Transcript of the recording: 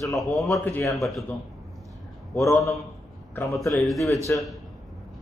Homework ചെയ്യാൻ പറ്റുന്നു. ഓരോന്നും ക്രമത്തിൽ എഴുതി വെച്ച്.